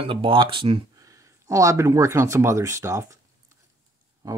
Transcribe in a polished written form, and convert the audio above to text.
In the box, and oh, I've been working on some other stuff.